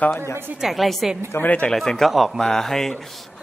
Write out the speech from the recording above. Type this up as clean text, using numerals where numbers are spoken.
ก็ ไม่ใช่แจกลายเซ็น ก็ไม่ได้แจกลายเซ็นก็ออกมาให้